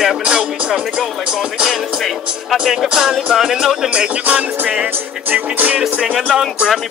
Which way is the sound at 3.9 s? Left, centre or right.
Right.